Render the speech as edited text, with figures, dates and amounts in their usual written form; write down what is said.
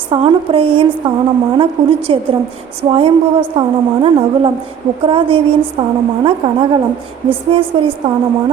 ஸ்தானுப்பிரையின் ஸ்தானமான Kurukshetra, Swayambhuva ஸ்தானமான நகுலம், உக்ராதேவியின் ஸ்தானமான கனகலம், Visweswari ஸ்தானமான